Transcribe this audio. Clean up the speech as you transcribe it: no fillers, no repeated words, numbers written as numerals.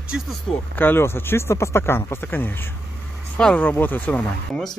Чисто сток. Колеса чисто по стакану, по стаканевичу. Фары работают, все нормально. Мы с